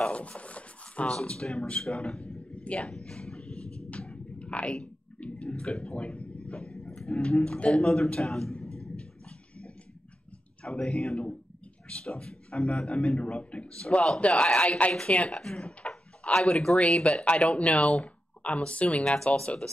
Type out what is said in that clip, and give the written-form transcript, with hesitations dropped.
Yes, it's Damariscotta. Yeah. I, Good point. Whole nother town. How they handle their stuff. I'm interrupting, sorry. Well, no, I can't, I would agree, but I don't know. I'm assuming that's also the